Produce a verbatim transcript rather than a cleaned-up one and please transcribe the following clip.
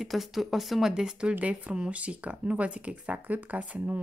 O, o sumă destul de frumușică. Nu vă zic exact cât, ca să nu